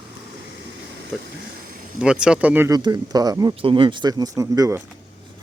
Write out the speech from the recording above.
Так. 20:01, та, ми плануємо встигнути на бювет.